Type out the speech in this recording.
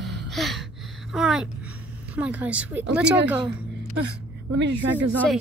All right. Come on, guys. Let's all go. Let me distract the zombie.